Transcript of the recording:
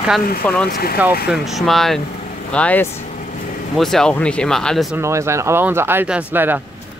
Bekannten von uns gekauft für einen schmalen Preis. Muss ja auch nicht immer alles so neu sein. Aber unser Alter ist leider